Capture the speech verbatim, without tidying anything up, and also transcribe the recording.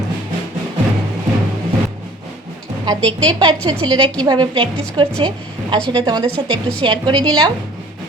আর দেখতেই পাচ্ছ ছেলেরা কিভাবে প্র্যাকটিস করছে, আর সেটা তোমাদের সাথে একটু শেয়ার করে নিলাম।